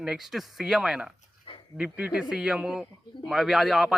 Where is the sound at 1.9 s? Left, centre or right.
Right.